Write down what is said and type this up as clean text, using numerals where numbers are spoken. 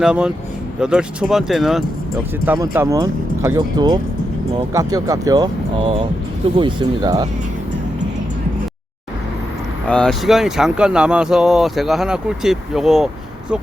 남은 8시 초반 때는 역시 따문따문 가격도 뭐 깎여 깎여 뜨고 있습니다. 시간이 잠깐 남아서 제가 하나 꿀팁 요거.